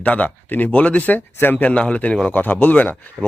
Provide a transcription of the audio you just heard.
দাদা, তিনি বলে দিছে চ্যাম্পিয়ন না হলে তিনি কোনো কথা বলবে না। এবং